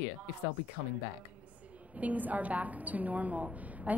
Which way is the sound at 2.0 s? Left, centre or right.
Right.